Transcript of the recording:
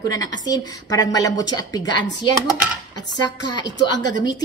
Ko na ng asin, parang malambot siya at pigaan siya, no? At saka ito ang gagamitin.